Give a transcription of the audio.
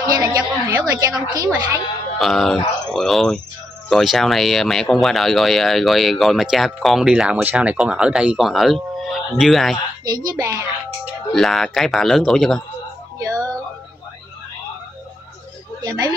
Vậy là cho con hiểu rồi cha con kiếm rồi thấy. Ờ, ôi ôi. Rồi sau này mẹ con qua đời rồi, rồi mà cha con đi làm rồi sau này con ở đây con ở với ai? Vậy với bà. Là cái bà lớn tuổi cho con? Dạ. Dạ.